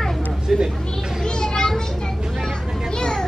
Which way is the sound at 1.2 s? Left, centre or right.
Left.